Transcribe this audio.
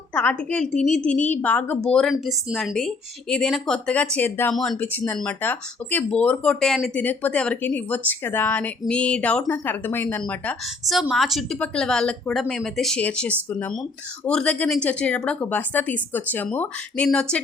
తాటికాయలు తిని తిని బాగా బోర్ అనిపిస్తుందండి. ఏదైనా కొత్తగా చేద్దాము అనిపించింది అనమాట. ఓకే, బోర్ కొట్టే అని తినకపోతే ఎవరికైనా ఇవ్వచ్చు కదా అని మీ డౌట్ నాకు అర్థమైందనమాట. సో మా చుట్టుపక్కల వాళ్ళకు కూడా మేమైతే షేర్ చేసుకున్నాము. ఊరు దగ్గర నుంచి వచ్చేటప్పుడు ఒక బస్తా తీసుకొచ్చాము. నిన్న వచ్చే.